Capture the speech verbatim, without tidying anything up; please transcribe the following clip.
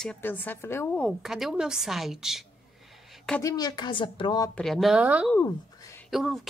A pensar, falei, oh, cadê o meu site? Cadê minha casa própria? Não, eu não.